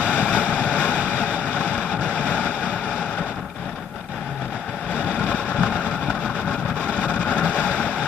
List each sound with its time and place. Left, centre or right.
0.0 s vehicle: left
4.9 s vehicle: left